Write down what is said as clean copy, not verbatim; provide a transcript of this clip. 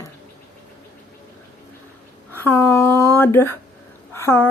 Hard.